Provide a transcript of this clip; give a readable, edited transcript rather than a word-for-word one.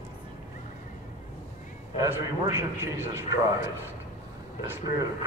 As we worship Jesus Christ, the Spirit of